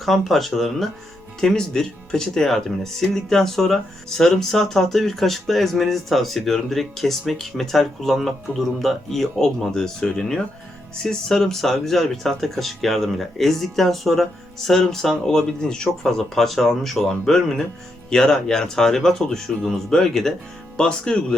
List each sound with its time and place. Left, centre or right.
0.0 s speech: centre